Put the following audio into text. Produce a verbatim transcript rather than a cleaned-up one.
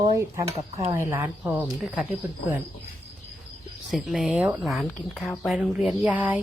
ยทำกับข้าวให้หลานพร้อมด้วยค่ะด้วยเพื่อนๆเสร็จแล้วหลานกินข้าวไปโรงเรียนยาย